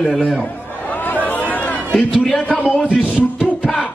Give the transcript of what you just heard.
Leo. Ituria kama ozi sutuka.